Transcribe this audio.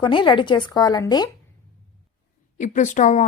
Ready చేసుకోవాలండి. ఇప్పుడు stove